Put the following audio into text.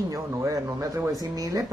No me atrevo a decir miles,